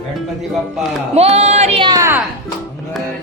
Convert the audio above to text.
Ganpati Bappa Morya.